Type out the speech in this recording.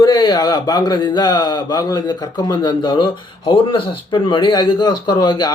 ಇವರೇ ಬಾಂಗ್ಲಾದಿಂದ ಕರ್ಕೊಂಬಂದಂಥವ್ರು. ಅವ್ರನ್ನ ಸಸ್ಪೆಂಡ್ ಮಾಡಿ ಅದಕ್ಕೋಸ್ಕರವಾಗಿ.